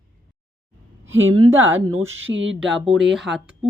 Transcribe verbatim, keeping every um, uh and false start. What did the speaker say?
হেমদা নস্যির ডাবরে হাত।